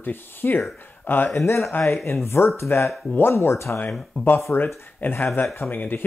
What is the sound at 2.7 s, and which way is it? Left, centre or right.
Speech, left.